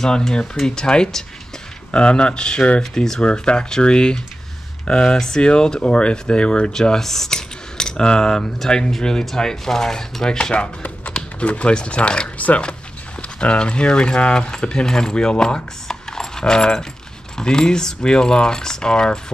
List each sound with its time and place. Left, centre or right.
0.0 s speech: centre